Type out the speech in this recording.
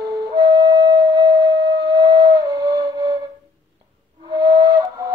(no speech)